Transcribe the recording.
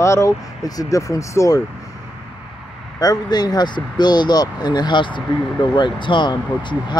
It's a different story. Everything has to build up and it has to be the right time, but you